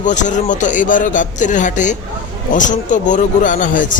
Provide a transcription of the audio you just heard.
বছরের মতো এবারও গাবতলীর হাটে অসংখ্য বড় গরু আনা হয়েছে।